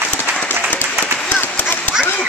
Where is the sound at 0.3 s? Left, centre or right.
Right.